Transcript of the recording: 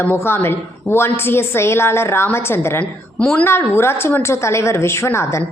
முகாமில் ஒன்றிய செயலாளர் ராமச்சந்திரன், முன்னாள் ஊராட்சி மன்ற தலைவர் விஸ்வநாதன்,